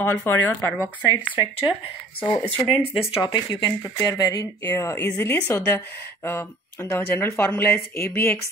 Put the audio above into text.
All for your peroxide structure. So students, this topic you can prepare very easily. So the general formula is ABX.